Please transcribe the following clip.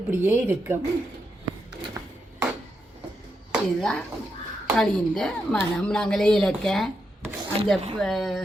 இப்படியே இருக்கும். இதுதான் களியின் மனம். நாங்கள் ஏலக்காய் அந்த.